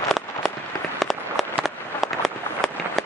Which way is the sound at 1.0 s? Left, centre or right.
Centre.